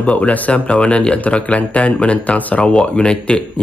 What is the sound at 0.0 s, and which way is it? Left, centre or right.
Speech, left.